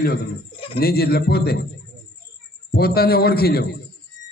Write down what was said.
લો તમે. નિજ એટલે પોતે, પોતાને ઓળખી લો.